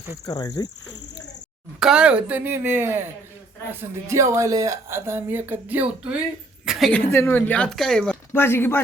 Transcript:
असंच करायचं. काय होतं नाही असं ते जेवायला आता आम्ही एकच जेवतोय. काय काय जण म्हणले आज काय आहे भाजी की भाजी.